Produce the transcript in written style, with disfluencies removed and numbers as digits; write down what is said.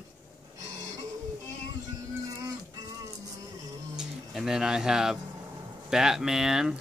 And then I have Batman.